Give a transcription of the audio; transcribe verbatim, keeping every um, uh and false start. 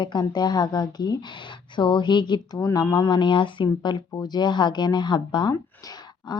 ಬೇಕಂತೆ ಹಾಗಾಗಿ. ಸೊ ಹೀಗಿತ್ತು ನಮ್ಮ ಮನೆಯ ಸಿಂಪಲ್ ಪೂಜೆ ಹಾಗೆಯೇ ಹಬ್ಬ.